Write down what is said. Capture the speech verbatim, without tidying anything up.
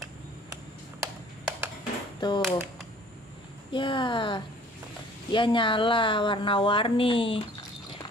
Tuh. Ya, dia nyala warna-warni.